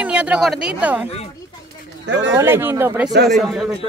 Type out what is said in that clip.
Mi otro gordito. Hola, lindo, precioso.